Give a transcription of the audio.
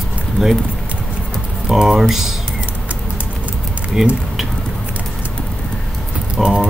Let parse int.